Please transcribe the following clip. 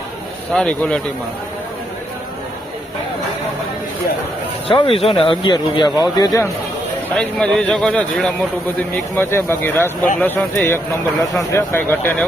સારી ક્વોલિટીમાં 2611 રૂપિયા ભાવ થયો છે. સાઈઝમાં જોઈ શકો છો, ઝીણા મોટું બધું મિક્સમાં છે. બાકી રાસબર લસણ છે, એક નંબર લસણ છે, કઈ ઘટે નહીં.